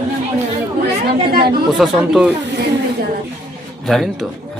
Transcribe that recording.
প্রশাসন তো জানেন তো?